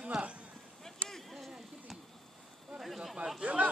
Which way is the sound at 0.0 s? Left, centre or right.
Right.